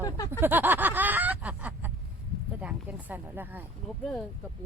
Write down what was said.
ก็ดังจังสันแล้วให้ ลบเด้อกระปู